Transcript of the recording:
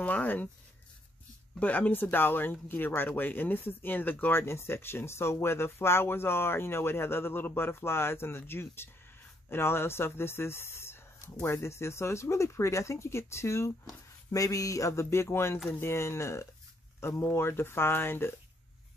Online, but I mean, it's $1 and you can get it right away. And this is in the gardening section, so where the flowers are, you know, where it has other little butterflies and the jute and all that stuff, this is where this is. So it's really pretty. I think you get two maybe of the big ones and then a more defined